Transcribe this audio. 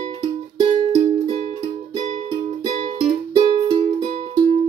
(no speech)